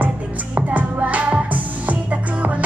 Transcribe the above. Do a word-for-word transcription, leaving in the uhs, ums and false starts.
れてきたわ。聞きたくは。